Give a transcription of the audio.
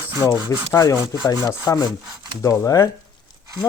Mocno wystają tutaj na samym dole. No.